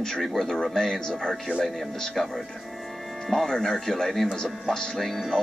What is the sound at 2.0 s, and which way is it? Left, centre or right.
Speech, centre.